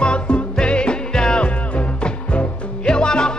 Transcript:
Must take down. Hear what I